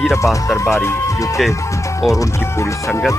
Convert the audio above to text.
अब्बास दरबारी यूके और उनकी पूरी संगत।